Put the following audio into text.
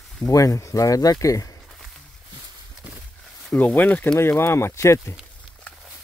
Bueno, la verdad que lo bueno es que no llevaba machete.